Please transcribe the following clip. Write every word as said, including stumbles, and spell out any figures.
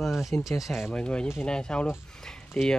Xin chia sẻ mọi người như thế này sau luôn. Thì.